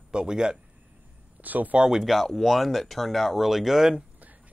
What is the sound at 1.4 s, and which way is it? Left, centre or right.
Speech, right.